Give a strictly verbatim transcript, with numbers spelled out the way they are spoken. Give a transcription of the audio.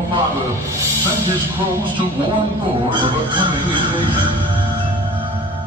Father sent his crows to warn Thor of a coming invasion.